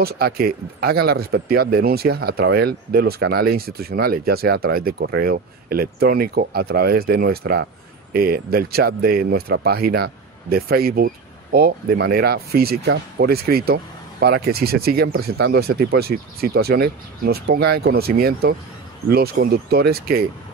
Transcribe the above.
A que hagan las respectivas denuncias a través de los canales institucionales, ya sea a través de correo electrónico, a través de del chat de nuestra página de Facebook o de manera física por escrito, para que si se siguen presentando este tipo de situaciones nos pongan en conocimiento los conductores que